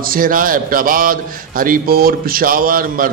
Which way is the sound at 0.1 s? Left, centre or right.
Right.